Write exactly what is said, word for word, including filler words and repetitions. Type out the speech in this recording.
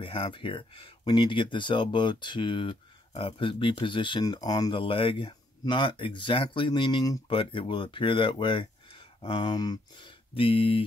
We have here. We need to get this elbow to uh, be positioned on the leg. Not exactly leaning, but it will appear that way. Um, the